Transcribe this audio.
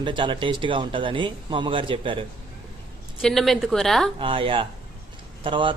చాలా టేస్ట్గా ఉంటుందని మా అమ్మగారు చెప్పారు. చిన్న మెంతికూర. యా. తర్వాత.